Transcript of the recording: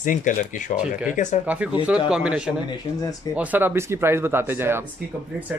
Zinc colour की shawl है। ठीक है सर, काफी खूबसूरत कॉम्बिनेशन है इसके। और सर अब इसकी प्राइस बताते जाएं आप। इसकी कंप्लीट सेट।